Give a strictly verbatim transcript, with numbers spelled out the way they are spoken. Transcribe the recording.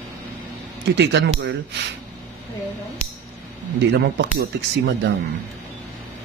Cutikan mo, girl. Hindi na magpa-cutex si madam.